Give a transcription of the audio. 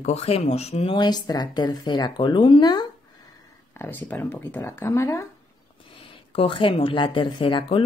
Cogemos nuestra tercera columna, a ver si para un poquito la cámara. Cogemos la tercera columna.